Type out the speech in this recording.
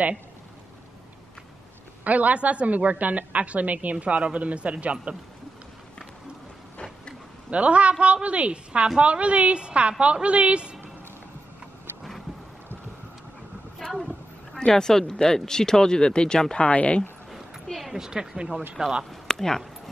Our last lesson we worked on actually making him trot over them instead of jump them. Little half halt release, half halt release, half halt release. Yeah, so she told you that they jumped high, eh? Yeah. She texted me and told me she fell off. Yeah.